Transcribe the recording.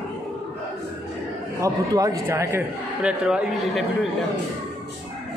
आप फोटो आ खिंचाए के प्लेटर ले ले, वीडियो ले ले।